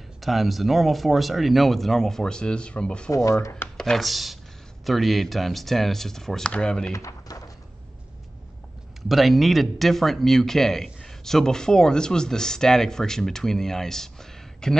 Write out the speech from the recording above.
Times the normal force. I already know what the normal force is from before. That's 38 times 10. It's just the force of gravity. But I need a different mu k. So before, this was the static friction between the ice.